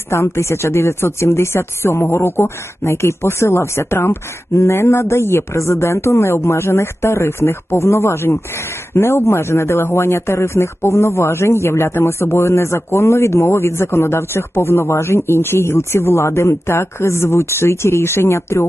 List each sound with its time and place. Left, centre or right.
0.1 s speech: left